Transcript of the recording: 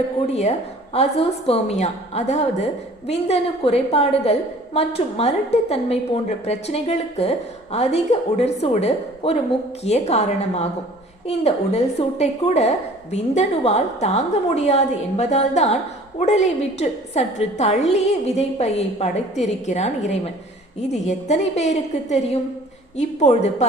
கூடிய அசோஸ்பெர்மியா, அதாவது விந்தணு குறைபாடுகள் மற்றும் மலட்டுத்தன்மை போன்ற பிரச்சனைகளுக்கு அதிக உடற்சூடு ஒரு முக்கிய காரணமாகும். இந்த உடல் சூட்டை கூட விந்தணுவால் தாங்க முடியாது என்பதால் தான் உடலை விட்டு சற்று தள்ளிய விதைப்பையை படைத்திருக்கிறான் இறைவன். இது எத்தனை பேருக்கு தெரியும்? இப்பொழுது.